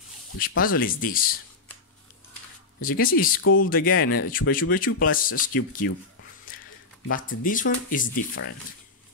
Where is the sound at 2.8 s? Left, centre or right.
Left.